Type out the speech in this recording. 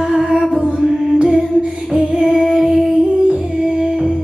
Bonden er.